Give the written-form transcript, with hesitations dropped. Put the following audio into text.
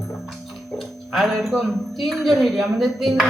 আর এরকম তিনজনেরই, আমাদের তিনজন।